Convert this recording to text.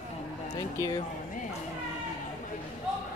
Thank you.